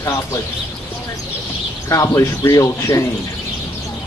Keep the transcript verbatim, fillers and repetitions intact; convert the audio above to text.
Accomplish, accomplish real change.